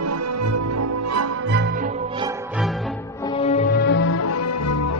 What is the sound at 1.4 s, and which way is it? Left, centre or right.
Music, right.